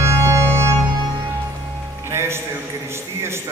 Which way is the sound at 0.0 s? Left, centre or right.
Right.